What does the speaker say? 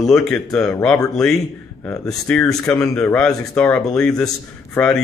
Look at Robert Lee. The steer's coming to Rising Star, I believe, this Friday.